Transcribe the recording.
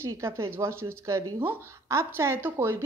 Tree का face wash use कर रही हूँ। आप चाहे तो कोई भी।